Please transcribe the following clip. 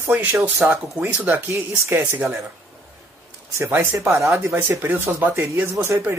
For encher o saco com isso daqui, esquece, galera. Você vai ser parado e vai ser preso suas baterias e você vai perder.